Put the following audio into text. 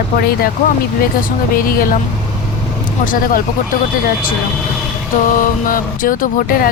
তারপরেই দেখো আমি বিবেকের সঙ্গে বেরিয়ে গেলাম, ওর সাথে গল্প করতে করতে যাচ্ছিলাম। তো যেহেতু ভোটের।